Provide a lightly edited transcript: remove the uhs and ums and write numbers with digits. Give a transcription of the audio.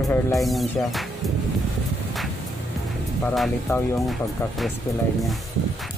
Hairline yan siya. Para litaw yung pagka-crispy line niya.